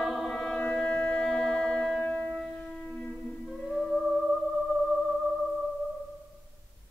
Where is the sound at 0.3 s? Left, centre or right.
Centre.